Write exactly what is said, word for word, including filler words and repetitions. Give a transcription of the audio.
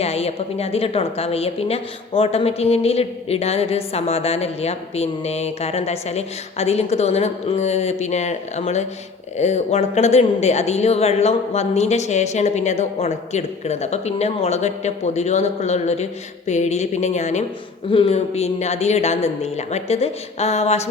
ആയി. അപ്പോൾ പിന്നെ അതിലിട്ട് ഉണക്കാൻ വയ്യ. പിന്നെ ഓട്ടോമാറ്റിക്കിന്റെ ഇടാനൊരു സമാധാനമില്ല. പിന്നെ കാരണം എന്താ വെച്ചാൽ അതിലെനിക്ക് തോന്നണം പിന്നെ നമ്മൾ ഉണക്കണതുണ്ട്, അതിൽ വെള്ളം വന്നതിന്റെ ശേഷമാണ് പിന്നെ അത് ഉണക്കിയെടുക്കണത്. അപ്പോൾ പിന്നെ മുളകൊറ്റ പൊതിരുമോ എന്നൊക്കെ ഉള്ളൊരു പേടിയിൽ പിന്നെ ഞാൻ പിന്നെ അതിലിടാൻ നിന്നില്ല. മറ്റേത് വാഷിംഗ്.